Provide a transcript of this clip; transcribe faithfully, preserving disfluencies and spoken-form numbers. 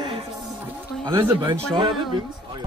Are those the bone strong?